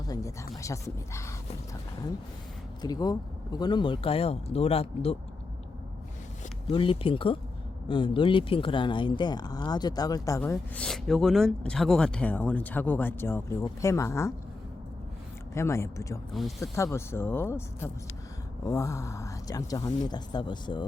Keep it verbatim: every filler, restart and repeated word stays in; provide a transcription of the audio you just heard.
이제 다 마셨습니다. 필터가. 그리고 이거는 뭘까요? 노라 노 놀리핑크? 응, 놀리핑크라는 아이인데 아주 따글따글. 요거는 자구 같아요. 요거는 자구 같죠. 그리고 페마, 페마 예쁘죠. 이건 스타버스, 스타버스. 와, 짱짱합니다. 스타버스.